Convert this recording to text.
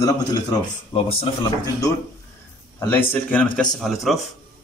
لمبة الأطراف، لو بصينا في اللمبتين دول هنلاقي السلك هنا متكثف على الأطراف.